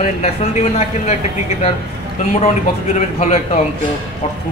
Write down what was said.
মানে ন্যাশনাল টিমে না খেললেও একটা ক্রিকেটার তখন মোটামুটি বছর জুড়ে বেশ ভালো একটা অঙ্ক অর্থ।